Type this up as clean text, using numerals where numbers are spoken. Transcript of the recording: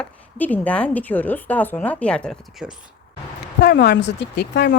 Dibinden dikiyoruz. Daha sonra diğer tarafı dikiyoruz. Fermuarımızı diktik. Fermuar